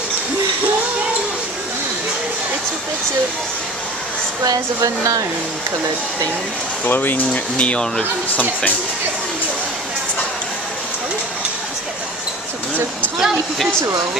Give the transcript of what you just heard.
Little bit of squares of unknown coloured thing. Glowing neon of something. Little bit of tiny profiteroles.